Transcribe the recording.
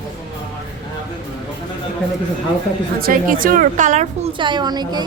এখানে কিছু হালকা কিছু আচ্ছা, কিছু কালারফুল চাই অনেকেই।